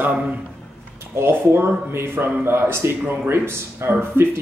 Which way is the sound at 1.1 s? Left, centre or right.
Right.